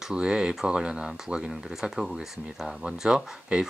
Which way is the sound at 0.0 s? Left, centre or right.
Centre.